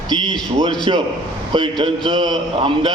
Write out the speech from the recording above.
30 वर्ष पैठणचं आमदार.